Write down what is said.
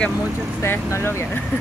Que muchos de ustedes no lo vieron.